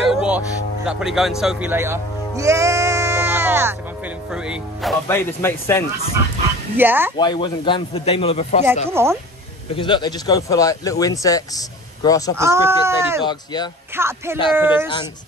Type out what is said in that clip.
A wash, because I'll probably go in Sophie later. Yeah. If I'm feeling fruity. Oh, babe, this makes sense. Yeah? Why he wasn't going for the Dame Oliver Froster. Yeah, come on. Because look, they just go for like little insects, grasshoppers, crickets, ladybugs, yeah? Caterpillars. Caterpillars, ants.